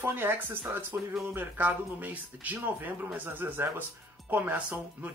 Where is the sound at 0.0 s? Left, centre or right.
Right.